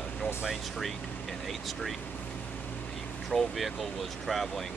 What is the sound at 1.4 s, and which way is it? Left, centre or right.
Speech, centre.